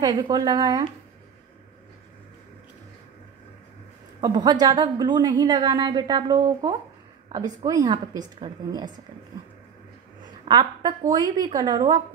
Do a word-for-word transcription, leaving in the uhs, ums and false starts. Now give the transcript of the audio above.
फेविकॉल लगाया और बहुत ज़्यादा ग्लू नहीं लगाना है बेटा आप लोगों को। अब इसको यहाँ पे पेस्ट कर देंगे ऐसा करके। आप पे कोई भी कलर हो, आप।